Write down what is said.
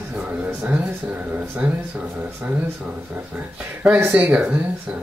Right, Sega.